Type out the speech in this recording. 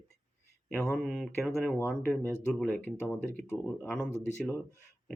এখন কেন জানি one day match দুর্বল, কিন্তু আমাদেরকে একটু আনন্দ দিছিল।